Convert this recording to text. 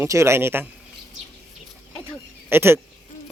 ชื่ออะไรนี่ตั้ง ไอ้ถึก ไอ้ถึก